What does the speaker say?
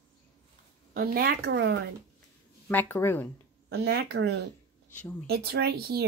A macaron. Macaroon. A macaroon. Show me. It's right here.